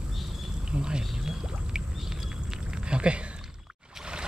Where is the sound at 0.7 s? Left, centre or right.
Right.